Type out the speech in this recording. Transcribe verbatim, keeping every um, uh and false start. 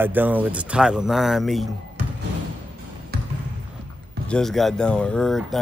Got done with the Title nine meeting. Just got done with everything.